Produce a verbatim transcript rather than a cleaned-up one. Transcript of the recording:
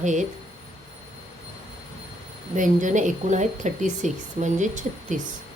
आहेत. व्यंजने एकूण आहेत थर्टी सिक्स म्हणजे छत्तीस.